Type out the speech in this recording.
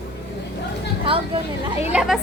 How go nila? Ilabas.